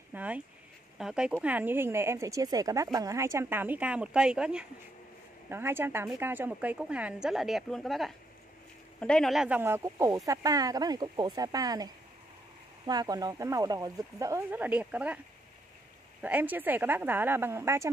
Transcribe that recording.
Đấy. Đó, cây cúc Hàn như hình này em sẽ chia sẻ các bác bằng 280k một cây các bác nhé. Đó, 280k cho một cây cúc Hàn rất là đẹp luôn các bác ạ. Còn đây nó là dòng cúc cổ Sapa các bác này, cúc cổ Sapa này. Hoa của nó cái màu đỏ rực rỡ rất là đẹp các bác ạ. Và em chia sẻ các bác giá là bằng 300.